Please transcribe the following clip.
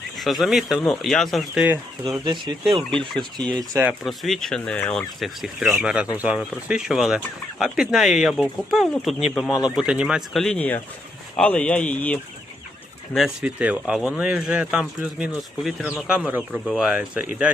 Що замітив, ну, я завжди, завжди світив, в більшості яйце просвічене, он в цих всіх трьох ми разом з вами просвічували. А під нею я був купив, ну, тут ніби мала бути німецька лінія, але я її не світив. А вони вже там плюс-мінус повітряну камеру пробиваються і десь.